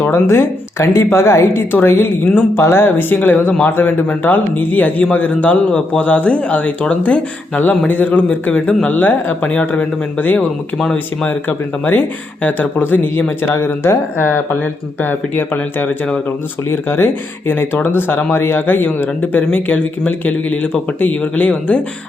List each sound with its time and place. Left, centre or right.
0.1 s a woman's voice: left
5.7 s a man's voice: centre
6.1 s speech: left
13.5 s a woman's voice: left
14.6 s speech: left